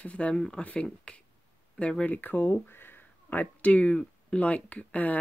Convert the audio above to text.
Of them. I think they're really cool. I do like